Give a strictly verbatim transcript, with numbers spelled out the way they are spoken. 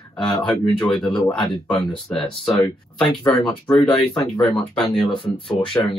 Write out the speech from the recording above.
Uh, I hope you enjoy the little added bonus there. So thank you very much, Brewday. Thank you very much, Bang the Elephant, for sharing.